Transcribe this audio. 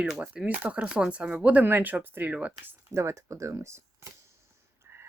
Місто Херсон саме буде менше обстрілюватись. Давайте подивимось.